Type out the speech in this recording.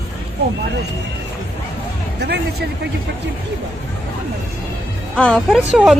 О, мороженое. Давай вначале пойдем попьем пиво, потом мороженое. А, хорошо.